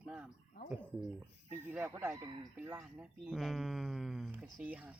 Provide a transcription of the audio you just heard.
น้ำ โอ้โห ปีที่แล้วก็ได้เป็นล้านนะปี อื ได้ ม แค่4-5